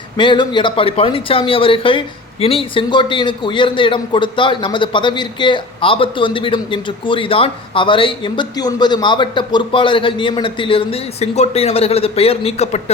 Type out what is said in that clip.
மேலும் எடப்பாடி பழனிசாமி அவர்கள் இனி செங்கோட்டையனுக்கு உயர்ந்த இடம் கொடுத்தால் நமது பதவிற்கே ஆபத்து வந்துவிடும் என்று கூறிதான் அவரை 89 மாவட்ட பொறுப்பாளர்கள் நியமனத்திலிருந்து செங்கோட்டையன் அவர்களது பெயர் நீக்கப்பட்டது.